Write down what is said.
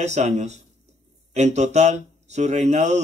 Años. En total, su reinado.